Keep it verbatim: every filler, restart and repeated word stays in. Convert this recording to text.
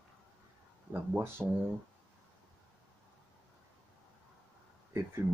La boisson est fumée.